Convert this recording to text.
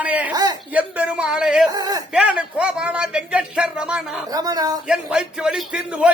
எம்பெருமாளே வேணு கோபாலா வெங்கடர் ரமணா ரமணா என் வயிற்று வலி தீர்ந்து.